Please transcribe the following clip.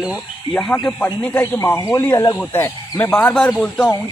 हो, यहाँ के पढ़ने का एक माहौल ही अलग होता है। मैं बार बार बोलता हूँ।